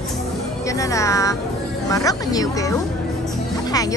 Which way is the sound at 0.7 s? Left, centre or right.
Centre.